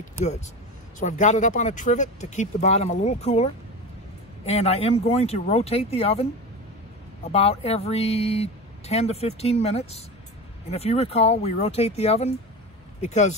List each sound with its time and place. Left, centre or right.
0.9 s speech: left
4.5 s speech: left
7.2 s speech: left